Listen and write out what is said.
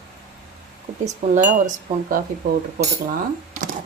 குட்டி ஸ்பூனில் ஒரு spoon coffee powder போட்டுக்கலாம்.